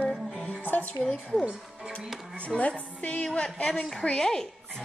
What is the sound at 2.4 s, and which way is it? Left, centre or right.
Speech, left.